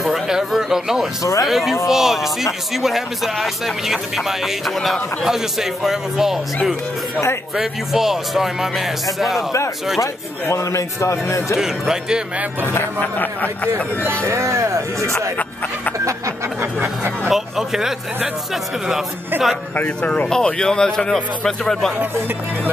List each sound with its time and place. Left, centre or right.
0.0 s a sound: centre
1.2 s speech: left
1.5 s speech: centre
7.5 s speech: centre
10.5 s a man's voice: left
11.5 s speech: centre
12.6 s speech: left
14.2 s speech: right
16.8 s speech: right
17.3 s speech: centre
19.3 s speech: right
19.7 s speech: centre